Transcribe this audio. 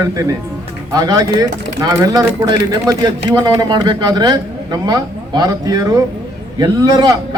ಹೇಳ್ತೇನೆ. ಹಾಗಾಗಿ ನಾವೆಲ್ಲರೂ ಕೂಡ ಇಲ್ಲಿ ನೆಮ್ಮದಿಯ ಜೀವನವನ್ನು ಮಾಡಬೇಕಾದ್ರೆ ನಮ್ಮ ಭಾರತೀಯರು ಎಲ್ಲರ.